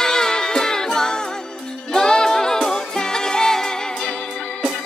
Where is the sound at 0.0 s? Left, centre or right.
Centre.